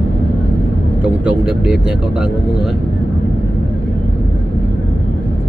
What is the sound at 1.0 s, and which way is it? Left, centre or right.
Speech, centre.